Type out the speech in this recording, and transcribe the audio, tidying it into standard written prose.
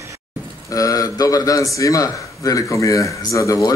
Dobar dan svima, veliko mi je zadovoljstvo.